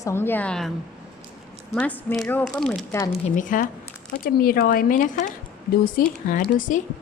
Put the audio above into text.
สองอย่าง มัสเมโร่ก็เหมือนกันเห็นไหมคะก็จะมีรอยไหมนะคะ ดูซิหาดูซิ